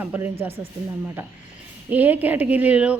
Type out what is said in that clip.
సంప్రదించాల్సి వస్తుందన్నమాట. ఏ ఏ కేటగిరీలో